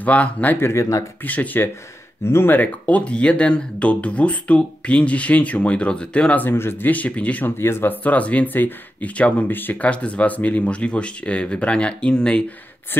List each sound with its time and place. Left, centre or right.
0.0 s speech: left
0.7 s speech: left
1.2 s speech: left
2.2 s speech: left
3.0 s speech: centre
6.4 s speech: left
6.9 s speech: left
7.5 s speech: left; by 12.4 s centre